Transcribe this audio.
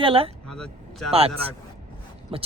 झाला? माझा 5. 4008. मग.